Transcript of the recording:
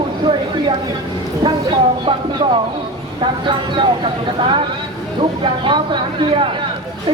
ช่วยเพียงช่างปองบางทีสองกำลังจะออกจากจุดสตาร์ททุกอย่างพร้อมสนามเคลียร์